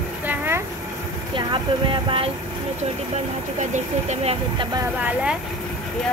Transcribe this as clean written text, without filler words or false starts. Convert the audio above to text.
है। यहाँ पे मेरा बाल में चोटी बंधा चुका है, देख सकते हैं मेरा कितना बड़ा बाल है।